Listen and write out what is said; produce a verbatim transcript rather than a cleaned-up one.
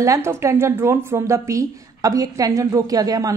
Length of tangent drawn from the P, अभी एक tangent draw किया गया मान।